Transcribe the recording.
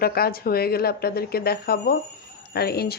কাজ হয়ে গেলে আপনাদেরকে দেখাবো। আর।